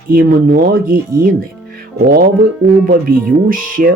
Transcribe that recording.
И многи ины, овы убо биюще.